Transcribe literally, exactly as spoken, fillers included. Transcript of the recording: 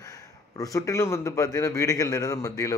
ஒரு சுற்றிலும் வந்து பார்த்தீங்கன்னா வீடுகள் நிறைந்த மத்தியில்.